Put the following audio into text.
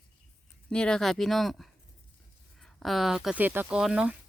นี่แหละค่ะพี่น้อง เกษตรกรเนาะ